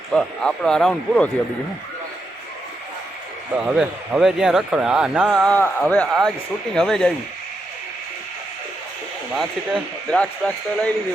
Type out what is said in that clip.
બસ, આપણો આ રાઉન્ડ પૂરો થયો. બીજું શું? બસ, હવે જ્યાં રખડે. હા, ના, હવે આ જ શૂટિંગ હવે જ આવ્યું. માંથી તે દ્રાક્ષ બ્રાક્ષ તો લઈ લીધી.